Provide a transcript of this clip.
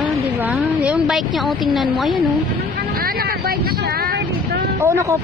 Di ba? Yung bike niya, oh, tingnan mo. Ayan, oh. Ah, nakabike siya. Oo, nako.